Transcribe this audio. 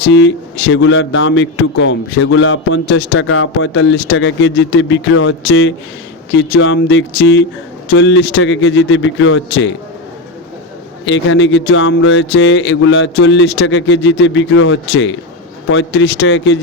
সেগুলার দাম একটু কম, সেগুলা 50 টাকা 45 টাকা কেজিতে বিক্রি হচ্ছে। কিছু আম দেখছি 40 টাকা কেজিতে বিক্রি হচ্ছে। এখানে কিছু আম রয়েছে, এগুলা 40 টাকা কেজিতে বিক্রি হচ্ছে, 35 টাকা কেজি।